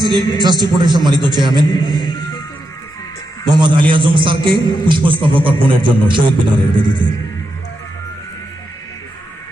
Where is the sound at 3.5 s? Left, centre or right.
Centre.